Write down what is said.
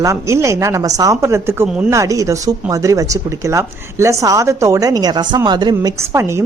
இல்லைன்னா நம்ம சாப்பிட்றதுக்கு முன்னாடி இதை சூப் மாதிரி வச்சு குடிக்கலாம். இல்லை சாதத்தோட நீங்கள் ரசம் மாதிரி மிக்ஸ் பண்ணியும்.